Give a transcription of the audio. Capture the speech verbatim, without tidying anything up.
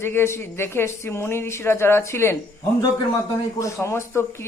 দেখে এসেছি দেখে এসেছি মুনি ঋষিরা যারা ছিলেন হোমযজ্ঞের মাধ্যমেই করেছে। সমস্ত।